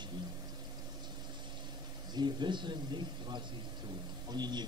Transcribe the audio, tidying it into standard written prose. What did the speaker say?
Sie wissen nicht, was sie tun. Oni nie